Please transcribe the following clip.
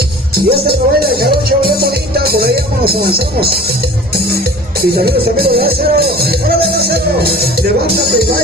Y esta la baila el jarocho bien bonita, por ahí vámonos, avanzamos. Y también nuestro amigo Lázaro. ¡Hola, Lázaro! Levántate y baila.